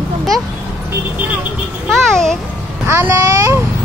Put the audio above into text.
हाय Anay.